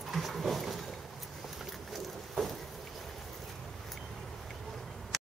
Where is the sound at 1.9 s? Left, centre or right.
Centre.